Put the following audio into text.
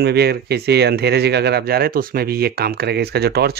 में भी अगर किसी अंधेरे जगह अगर आप जा रहे हैं तो उसमें भी ये काम करेगा। इसका जो टॉर्च।